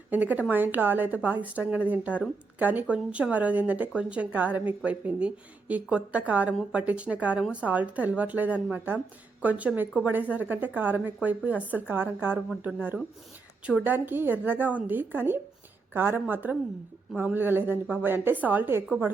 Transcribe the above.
ఎందుకంటే మా ఇంట్లో ఆలు అయితే బాగా ఇష్టంగానే తింటారు. కానీ కొంచెం ఆ రోజు ఏంటంటే కొంచెం కారం ఎక్కువైపోయింది. ఈ కొత్త కారము పట్టించిన కారము సాల్ట్ తెలియట్లేదు అనమాట. కొంచెం ఎక్కువ పడేసరికంటే కారం ఎక్కువైపోయి అస్సలు కారం కారం అంటున్నారు. చూడ్డానికి ఎర్రగా ఉంది కానీ కారం మాత్రం మామూలుగా లేదండి బాబాయ్. అంటే సాల్ట్ ఎక్కువ.